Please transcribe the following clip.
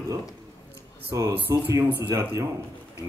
So సూఫియం సుజాతీయం.